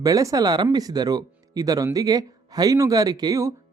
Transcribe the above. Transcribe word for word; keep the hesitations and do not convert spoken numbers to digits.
ಬೆಳೆಸಲಾರಂಭಿಸಿದರು. ಇದರೊಂದಿಗೆ ಹೈನುಗಾರಿಕೆಯು.